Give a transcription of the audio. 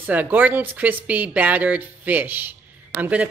It's Gordon's Crispy Battered Fish. I'm going to